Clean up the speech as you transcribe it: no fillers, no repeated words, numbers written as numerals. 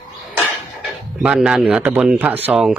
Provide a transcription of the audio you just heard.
บ้านนาเหนือตำบลพระซอง